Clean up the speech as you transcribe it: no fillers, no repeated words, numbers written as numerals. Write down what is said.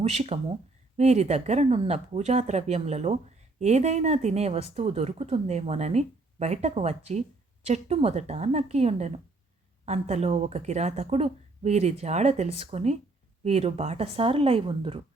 మూషికము వీరి దగ్గరనున్న పూజాద్రవ్యములలో ఏదైనా తినే వస్తువు దొరుకుతుందేమోనని బయటకు వచ్చి చెట్టు మొదట నక్కియుండెను. అంతలో ఒక కిరాతకుడు వీరి జాడ తెలుసుకుని వీరు బాటసారులై ఉందురు.